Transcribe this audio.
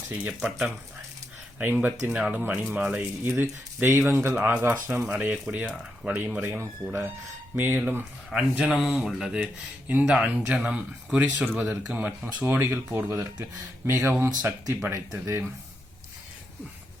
செய்யப்பட்ட 54 மணிமாலை. இது தெய்வங்கள் ஆகாசனம் அடையக்கூடிய வழிமுறையும் கூட. மேலும் அஞ்சனமும் உள்ளது. இந்த அஞ்சனம் குறி சொல்வதற்கு மற்றும் சோடிகள் போடுவதற்கு மிகவும் சக்தி படைத்தது.